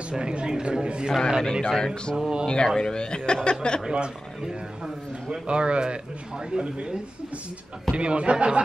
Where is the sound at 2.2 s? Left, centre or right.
Centre.